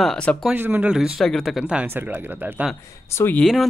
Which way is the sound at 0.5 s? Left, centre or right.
Right.